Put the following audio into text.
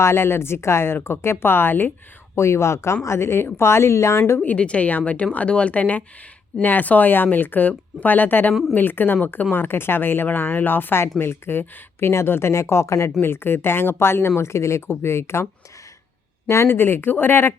പാൽ അലർജിക്കായവർക്കൊക്കെ പാൽ ഒഴിവാക്കാം. അതിൽ പാലില്ലാണ്ടും ഇത് ചെയ്യാൻ പറ്റും. അതുപോലെ തന്നെ സോയാ മിൽക്ക്, പലതരം മിൽക്ക് നമുക്ക് മാർക്കറ്റിൽ അവൈലബിൾ ആണ്. Low fat milk, പിന്നെ അതുപോലെ തന്നെ കോക്കനട്ട് മിൽക്ക്, തേങ്ങാപ്പാൽ നമുക്കിതിലേക്ക് ഉപയോഗിക്കാം. ഞാനിതിലേക്ക് ഒരര